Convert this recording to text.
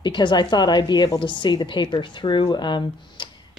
because I thought I'd be able to see the paper through.